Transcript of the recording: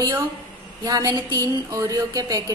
Oreo, यहाँ मैंने 3 Oreo के पैकेट।